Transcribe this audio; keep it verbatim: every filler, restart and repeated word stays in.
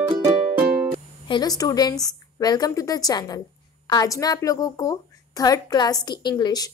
Hello students, welcome to the channel. आज मैं आप लोगों को थर्ड क्लास की इंग्लिश।